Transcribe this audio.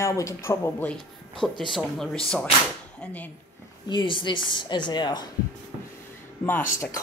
Now we can probably put this on the recycle and then use this as our master.